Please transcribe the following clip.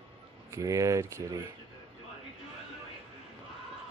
Good kitty.